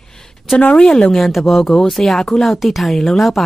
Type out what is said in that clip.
ကျွန်တော်တို့ရဲ့လုပ်ငန်းသဘောကိုဆရာအခုလောက်သိထားရင်လုံလောက်ပါ။